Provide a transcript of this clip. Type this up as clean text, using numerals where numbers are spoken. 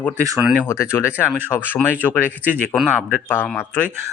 পরবর্তী শুনানি হতে চলেছে। আমি সবসময় চোখে রেখেছি, যে কোনো আপডেট পাওয়া মাত্রই।